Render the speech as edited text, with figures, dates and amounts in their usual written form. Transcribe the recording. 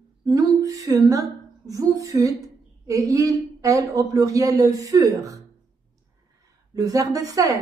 Nous fûmes, vous fûtes et ils, elles au pluriel furent. Le verbe faire.